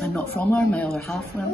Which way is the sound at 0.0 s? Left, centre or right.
Centre.